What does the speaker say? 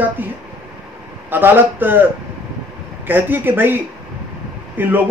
जाती है। अदालत कहती है कि भाई इन लोगों।